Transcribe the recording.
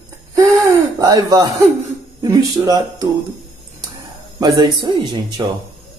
Vai, vai. E misturar tudo. Mas é isso aí, gente, ó.